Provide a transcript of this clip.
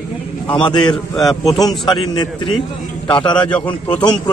আমাদের প্রথম সারির নেত্রী, টাটারা যখন প্রথম।